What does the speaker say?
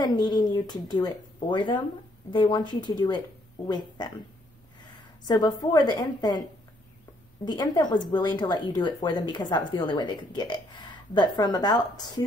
Than needing you to do it for them, they want you to do it with them. So before, the infant was willing to let you do it for them because that was the only way they could get it. But from about 2